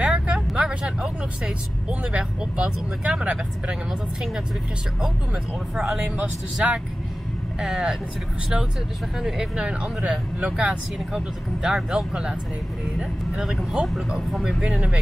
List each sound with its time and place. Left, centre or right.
0.0 s vehicle: centre
0.6 s speech: centre
5.0 s speech: centre
7.6 s speech: centre
9.2 s speech: centre